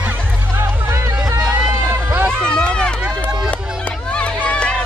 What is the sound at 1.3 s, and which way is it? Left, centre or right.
Music, right.